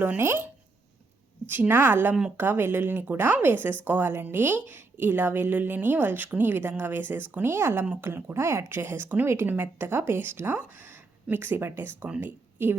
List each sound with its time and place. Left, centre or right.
0.0 s a woman's voice: right
1.5 s a woman's voice: right
11.9 s speech: centre
12.2 s speech: right